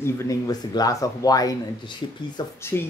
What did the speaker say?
Evening with a glass of wine and a piece of cheese.